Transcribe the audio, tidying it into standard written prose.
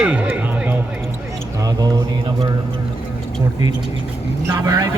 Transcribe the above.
Agaw. Agaw ni number 14. Number